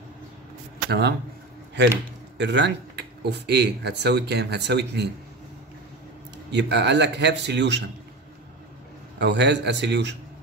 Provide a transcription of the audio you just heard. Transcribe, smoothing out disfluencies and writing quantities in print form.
تمام، حلو. ال rank of A هتساوي كام؟ هتساوي 2. يبقى قال لك have solution أو has a solution.